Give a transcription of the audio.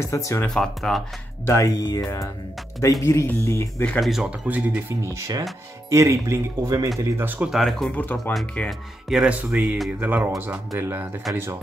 Prestazione fatta dai birilli del Calisota, così li definisce, e Ribling ovviamente lì da ascoltare, come purtroppo anche il resto della rosa del Calisota.